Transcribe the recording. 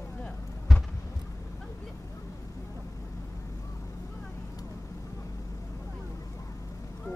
ね。